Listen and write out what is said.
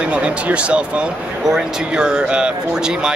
Signal into your cell phone or into your 4G.